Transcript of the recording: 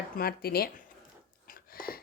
ಮಾಡ್ತೀನಿ.